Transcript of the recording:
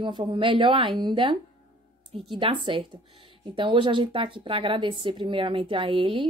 Uma forma melhor ainda e que dá certo. Então, hoje a gente tá aqui para agradecer primeiramente a ele.